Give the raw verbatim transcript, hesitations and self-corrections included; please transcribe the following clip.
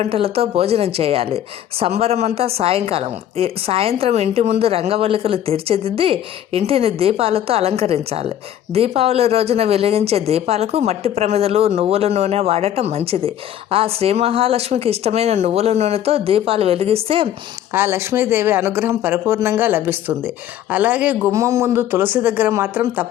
వంటలతో భోజనం చేయాలి. సంబరమంతా సాయంకాలం. సాయంత్రం ఇంటి ముందు రంగవల్లికలు తీర్చిదిద్ది ఇంటిని దీపాలతో అలంకరించాలి. దీపావళి రోజున వెలిగించే దీపాలకు మట్టి ప్రమిదలు, నువ్వుల నూనె వాడటం మంచిది. ఆ శ్రీ మహాలక్ష్మికి ఇష్టమైన నువ్వుల నూనెతో దీపాలు వెలిగిస్తే ఆ లక్ష్మీదేవి అనుగ్రహం పరిపూర్ణంగా లభిస్తుంది. అలాగే గుమ్మం ముందు తులసి దగ్గర మాత్రం తప్ప.